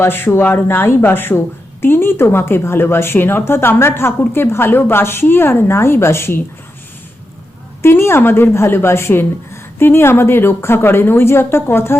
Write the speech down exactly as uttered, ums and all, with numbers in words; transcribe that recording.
বাসো আর নাই বাসো, তিনি তোমাকে ভালোবাসেন। অর্থাৎ আমরা ঠাকুরকে ভালোবাসি আর নাই বাসি, তিনি আমাদের ভালোবাসেন, তিনি আমাদের রক্ষা করেন। ওই যে একটা কথা।